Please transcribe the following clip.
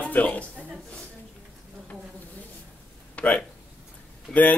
Fills. Right. Then